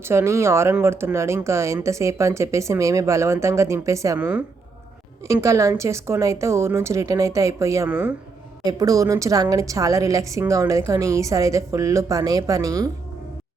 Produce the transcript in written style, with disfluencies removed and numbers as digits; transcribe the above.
కూర్చొని హారన్ కొడుతున్నాడు. ఇంకా ఎంతసేపు అని చెప్పేసి మేమే బలవంతంగా దింపేశాము. ఇంకా లంచ్ చేసుకొని అయితే ఊరు నుంచి రిటర్న్ అయితే అయిపోయాము. ఎప్పుడు ఊరు నుంచి రాగానే చాలా రిలాక్సింగ్గా ఉండేది, కానీ ఈసారి అయితే ఫుల్ పనే పని.